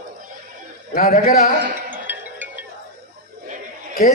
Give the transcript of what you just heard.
నా దగ్గర.